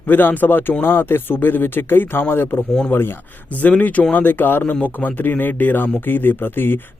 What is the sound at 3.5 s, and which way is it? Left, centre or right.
Speech, left.